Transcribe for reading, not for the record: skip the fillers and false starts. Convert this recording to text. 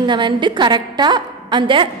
நீங்கள் வந்து கரெக்டாக அந்த